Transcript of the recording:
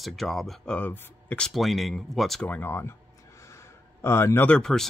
Job of explaining what's going on. Another person